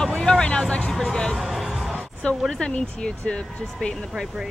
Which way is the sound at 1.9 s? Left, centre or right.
Left.